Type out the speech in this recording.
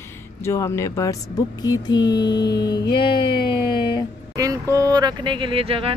जो हमने birds book की थी। ये इनको रखने के लिए जगह।